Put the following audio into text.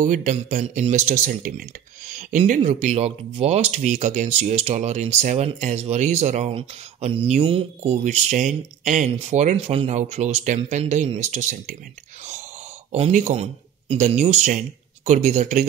COVID dampen investor sentiment. Indian rupee logged worst week against US dollar in 7 as worries around a new COVID strain and foreign fund outflows dampen the investor sentiment. Omicron, the new strain, could be the trigger.